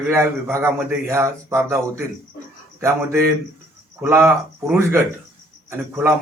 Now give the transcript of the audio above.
वेगळ्या विभागामध्ये ह्या स्पर्धा होतील. त्यामध्ये खुला पुरुष गट आणि खुला.